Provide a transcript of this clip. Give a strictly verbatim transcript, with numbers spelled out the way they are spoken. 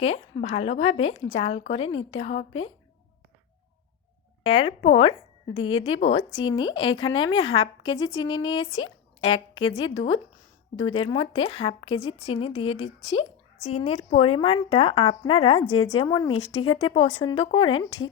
ভালোভাবে জাল করে নিতে হবে। এরপর দিয়ে দিব চিনি। এখানে আমি হাফ কেজি চিনি নিয়েছি, এক কেজি দুধ, দুধের মধ্যে হাফ কেজি চিনি দিয়ে দিচ্ছি। চিনির পরিমাণটা আপনারা যে যেমন মিষ্টি খেতে পছন্দ করেন ঠিক।